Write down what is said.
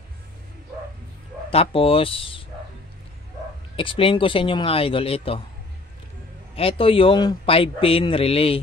Tapos explain ko sa inyo mga idol ito. Ito yung 5 pin relay.